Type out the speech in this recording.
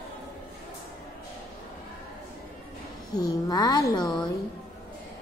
Himalaya.